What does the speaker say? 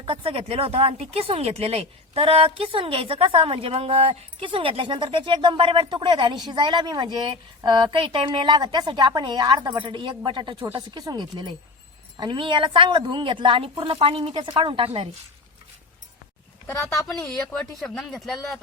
कच्चं घेतलेलं होतं आणि ते किसून घेतलेलं आहे. तर किसून घ्यायचं कसं म्हणजे मग किसून घेतल्याच्या नंतर त्याचे एकदम बारीक बारीक तुकडे होते आणि शिजायला बी म्हणजे काही टाइम नाही लागत. त्यासाठी आपण हे अर्धा बटाटा, एक बटाटा छोटंसं किसून घेतलेलं आहे आणि मी याला चांगलं धुवून घेतलं आणि पूर्ण पाणी मी त्याचं काढून टाकणार आहे. तर आता आपण हे एक वाटी शेंगदाणा घेतलेला.